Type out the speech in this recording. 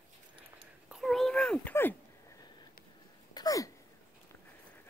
Go roll around. Come on. Come on.